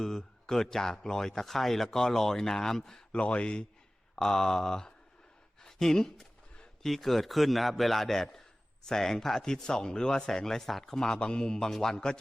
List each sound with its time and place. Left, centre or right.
0.0 s speech: centre
3.1 s speech: left
4.1 s a man's voice: centre